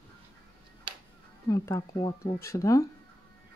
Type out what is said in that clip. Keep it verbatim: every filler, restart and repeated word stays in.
Вот так вот лучше, да?